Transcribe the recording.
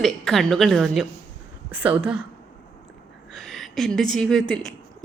കണ്ണുകൾ നിറഞ്ഞു. സൗദ, എന്റെ ജീവിതത്തിൽ